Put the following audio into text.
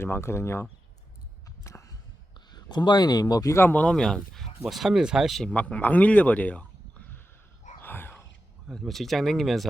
많거든요. 콤바인이 뭐 비가 한번 오면 뭐 3일 4일씩 막 밀려버려요. 아휴, 뭐 직장 다니면서.